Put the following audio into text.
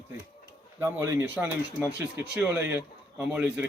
Dam olej mieszany, już tu mam wszystkie trzy oleje. Mam olej z